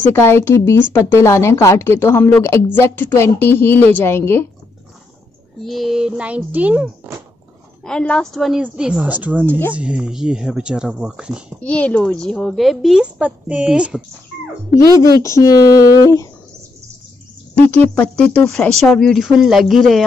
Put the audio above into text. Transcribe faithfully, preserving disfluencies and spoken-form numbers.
से कहा है कि बीस पत्ते लाने हैं काट के, तो हम लोग एग्जैक्ट ट्वेंटी ही ले जाएंगे। ये nineteen and last one is this. Last one is है, ये है बेचारा वो आखिरी। ये लो जी, हो गए बीस पत्ते। बीस पत्ते। ये देखिए, अभी के पत्ते तो फ्रेश और ब्यूटीफुल लग ही रहे हैं।